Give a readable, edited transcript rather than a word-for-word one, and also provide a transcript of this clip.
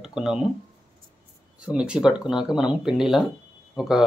పట్టుకున్నాము. So mixie పట్టుకున్నాక మనము పిండిలా ఒక